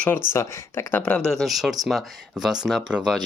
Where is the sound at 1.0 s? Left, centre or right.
Centre.